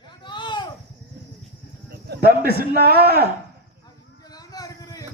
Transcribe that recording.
தம்பி சின்னா.